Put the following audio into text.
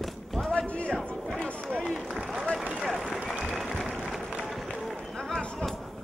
Молодец! Хорошо! Молодец! Нога жестко!